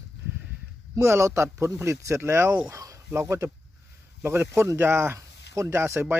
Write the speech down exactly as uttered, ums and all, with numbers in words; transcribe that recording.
เมื่อเราตัดผลผลิตเสร็จแล้ว เราก็จะ เราก็จะพ่นยาพ่นยาใส่ใบ